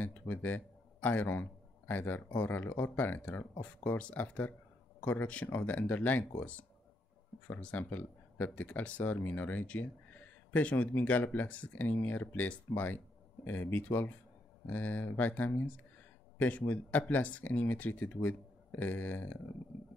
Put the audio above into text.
With the iron, either oral or parenteral, of course after correction of the underlying cause. For example, peptic ulcer, menorrhagia. Patient with megaloblastic anemia replaced by B12 vitamins. Patient with aplastic anemia treated with